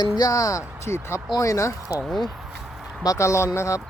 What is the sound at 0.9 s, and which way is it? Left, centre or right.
Speech, left.